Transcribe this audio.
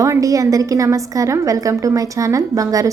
అండి, అందరికీ నమస్కారం. Welcome to my channel బంగారు.